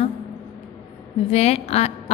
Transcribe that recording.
व।